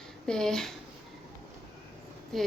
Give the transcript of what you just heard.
Te.